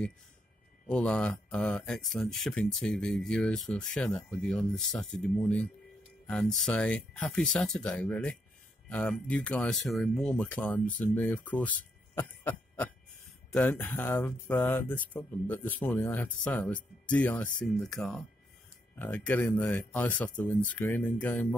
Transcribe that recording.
All our excellent ShippingTV viewers will share that with you on this Saturday morning and say happy Saturday, really. You guys who are in warmer climes than me, of course, don't have this problem. But this morning, I have to say, I was de-icing the car, getting the ice off the windscreen and going